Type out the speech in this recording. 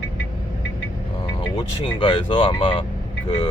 5층인가에서 아마 그